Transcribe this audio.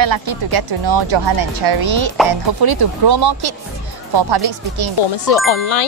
Lucky to get to know Johan and Cherry and hopefully to grow more kids for public speaking. 我们是有 online。